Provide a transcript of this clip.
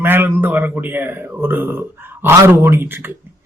மேலேருந்து வரக்கூடிய ஒரு ஆறு ஓடிக்கிட்டு இருக்கு.